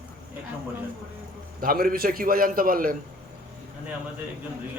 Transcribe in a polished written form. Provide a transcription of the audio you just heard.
1 নম্বর airport. ধামের বিষয়ে কীভাবে জানতে পারলেন? এখানে আমাদের একজন।